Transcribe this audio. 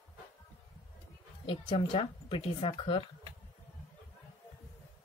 1 चमचा पिठी साखर.